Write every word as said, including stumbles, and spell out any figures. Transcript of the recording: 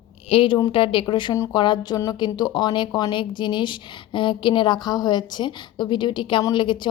এই রুমটা ডেকোরেশন করার জন্য কিন্তু অনেক অনেক জিনিস কিনে রাখা হয়েছে। তো ভিডিওটি কেমন লেগেছে?